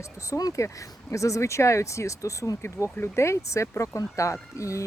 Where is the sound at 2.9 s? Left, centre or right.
Left.